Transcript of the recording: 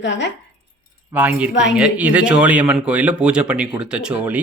வாங்கியிருக்கீங்க. இது சோழியம்மன் கோயிலில் பூஜை பண்ணி கொடுத்த சோழி.